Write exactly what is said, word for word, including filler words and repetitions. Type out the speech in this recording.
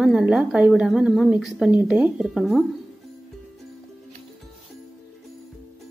நல்லா கைவிடாமல் நம்ம மிக்ஸ் பண்ணிகிட்டே இருக்கணும்.